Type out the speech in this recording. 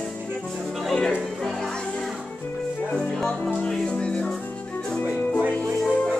The leader. I'll follow you. Stay there. Stay there. Wait, wait, wait, wait, wait.